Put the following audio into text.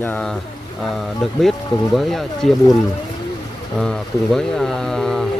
Được biết cùng với chia buồn cùng với.